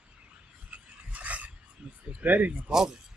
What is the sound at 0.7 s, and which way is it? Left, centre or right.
Filing, right.